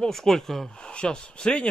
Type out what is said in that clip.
Ну, сколько сейчас? В среднем.